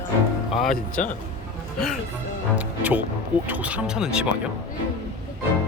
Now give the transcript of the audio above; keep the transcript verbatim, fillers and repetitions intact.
아, 진짜? 저, 어, 저 사람 사는 집 아니야?